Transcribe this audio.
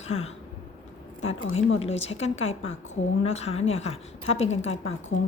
ค่ะ ตัดออกให้หมดเลยใช้กรรไกรปากโค้งนะคะเนี่ยค่ะ ถ้าเป็นกรรไกรปากโค้ง